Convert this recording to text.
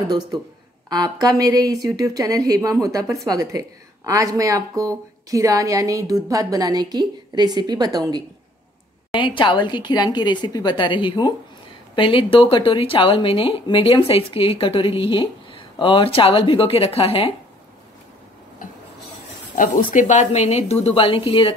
दोस्तों, आपका मेरे इस YouTube channel Hema Mohta पर स्वागत है। आज मैं आपको खीरान यानी दूध भात बनाने की रेसिपी बताऊंगी। मैं चावल की खीरान की रेसिपी बता रही हूँ। पहले 2 कटोरी चावल मैंने मीडियम साइज की कटोरी ली है और चावल भिगो के रखा है। अब उसके बाद मैंने दूध उबालने के लिए